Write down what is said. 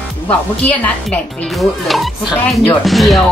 ถึงบอกเมื่อกี้นัดแบ่งไปเยอะเลยแป้งนิดเดียว